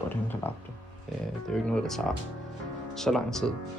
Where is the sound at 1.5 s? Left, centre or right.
Centre.